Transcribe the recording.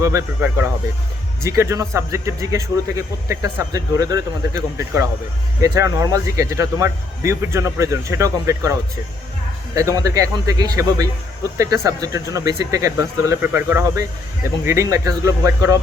সেভাবে প্রিপেয়ার করা হবে। জিকের জন্য সাবজেক্টিভ জিকে শুরু থেকে প্রত্যেকটা সাবজেক্ট ধরে ধরে তোমাদেরকে কমপ্লিট করা হবে। এছাড়া নর্মাল জিকে যেটা তোমার বিইউপির জন্য প্রয়োজন সেটাও কমপ্লিট করা হচ্ছে। তাই তোমাদেরকে এখন থেকেই সেভাবেই প্রত্যেকটা সাবজেক্টের জন্য বেসিক থেকে অ্যাডভান্স লেভেলে প্রিপেয়ার করা হবে এবং রিডিং ম্যাটেরিয়ালসগুলো প্রোভাইড করা হবে।